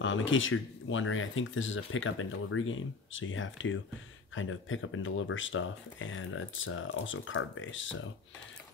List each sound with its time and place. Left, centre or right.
0.0 s speech: left